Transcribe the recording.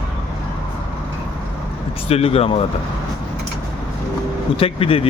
350 grama kadar. Bu tek pide.